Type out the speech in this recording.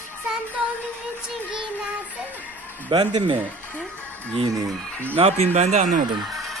Sen doğum günü için giyinerdin. Ben de mi giyineyim? Ne yapayım ben de anlamadım.